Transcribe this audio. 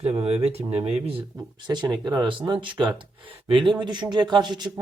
Tipleme ve betimlemeyi biz bu seçenekler arasından çıkarttık. Verilen bir düşünceye karşı çıkma.